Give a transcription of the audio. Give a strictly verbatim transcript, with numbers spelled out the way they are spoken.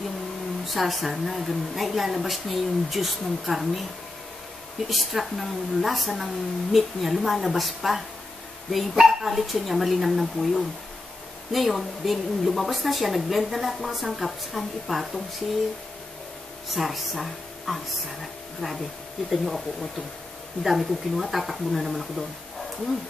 Yung sarsa na gano'n, na ilalabas niya yung juice ng karne. Yung extract ng lasa ng meat niya, lumalabas pa. Dahil yung pagkakalitsyon niya, malinamnam po yun. Ngayon, then lumabas na siya, nag-blend na lahat mga sangkap, sa kanya ipatong si sarsa. Ang sarap. Grabe. Kita niyo ako, oto. Ang dami kong kinuha, tatakbo na naman ako doon. Mm.